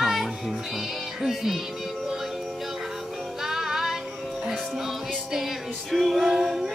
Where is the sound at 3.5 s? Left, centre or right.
Centre.